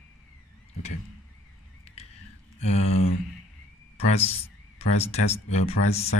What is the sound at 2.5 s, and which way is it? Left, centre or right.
Speech, centre.